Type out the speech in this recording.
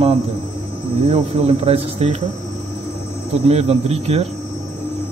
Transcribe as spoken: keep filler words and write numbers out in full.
Maanden heel veel in prijs gestegen. Tot meer dan drie keer.